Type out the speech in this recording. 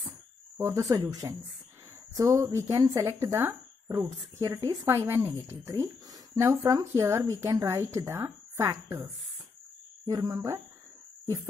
or the solutions. So we can select the roots. Here it is 5 and negative 3. Now from here we can write the factors. You remember, if